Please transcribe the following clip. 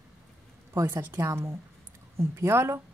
Poi saltiamo un piolo.